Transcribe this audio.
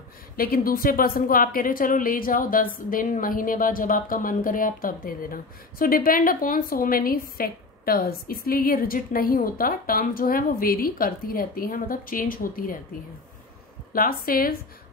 लेकिन दूसरे पर्सन को आप कह रहे हो चलो ले जाओ, 10 दिन महीने बाद जब आपका मन करे आप तब दे देना। So depend upon so many factors, इसलिए ये रिजिड नहीं होता, टर्म जो है वो वेरी करती रहती है, मतलब चेंज होती रहती है। Last says.